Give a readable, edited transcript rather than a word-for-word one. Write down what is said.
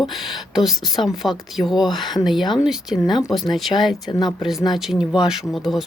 То сам факт його наявності не позначається на призначенні вашому.